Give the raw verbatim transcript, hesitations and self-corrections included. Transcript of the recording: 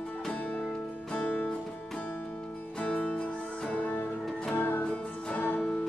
The sun comes up.